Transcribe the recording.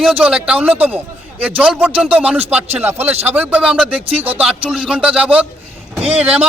জল একটা অন্যতম, এ জল পর্যন্ত মানুষ পাচ্ছে না। ফলে স্বাভাবিকভাবে আমরা দেখছি গত 48 ঘন্টা যাবৎ এই রেমা।